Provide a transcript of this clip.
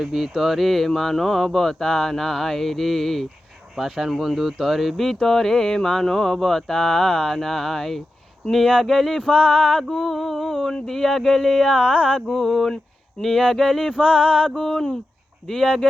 ভিতরে মানবতা নাই রে পাষাণ বন্ধু, তোর ভিতরে মানবতা নাই। নিয়া গেলি ফাগুন, দিয়া গেলি আগুন, নিয়া গেলি ফাগুন, দিয়া।